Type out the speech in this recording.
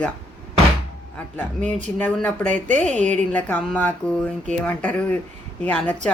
అట్లా మేము చిన్నగా ఉన్నప్పుడైతే ఏడిండ్ల కమ్మాకు ఇంకేమంటారు ఇక అనొచ్చు.